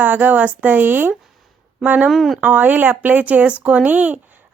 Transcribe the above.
బాగా వస్తాయి. మనం ఆయిల్ అప్లై చేసుకొని.